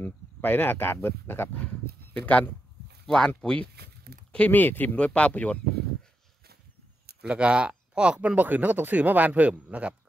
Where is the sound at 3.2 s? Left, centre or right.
Centre.